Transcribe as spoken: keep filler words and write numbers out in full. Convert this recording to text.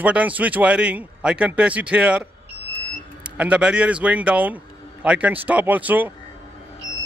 Button switch wiring, I can press it here and the barrier is going down. I can stop also.